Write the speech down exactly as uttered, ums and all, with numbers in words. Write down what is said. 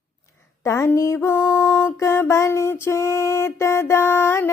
తనివోక బలి చేత దాన.